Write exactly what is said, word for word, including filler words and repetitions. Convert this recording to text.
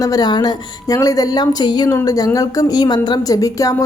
ാണ്, ഞങ്ങളിതെല്ലാം ചെയ്യുന്നുണ്ട്, ഞങ്ങൾക്കും ഈ മന്ത്രം ജപിക്കാമോ?